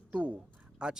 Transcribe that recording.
2. At